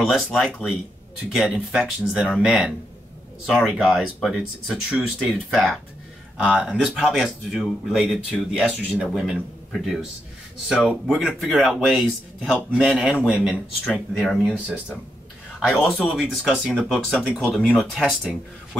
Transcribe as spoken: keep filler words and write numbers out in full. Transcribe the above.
Less likely to get infections than are men. Sorry guys, but it's, it's a true stated fact. Uh, and this probably has to do related to the estrogen that women produce. So we're gonna figure out ways to help men and women strengthen their immune system. I also will be discussing in the book something called immunotesting,